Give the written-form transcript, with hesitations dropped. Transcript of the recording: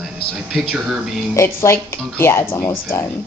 I picture her being It's like, yeah, it's almost done.